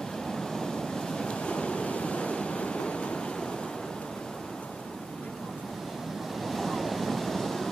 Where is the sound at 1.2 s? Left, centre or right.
Left.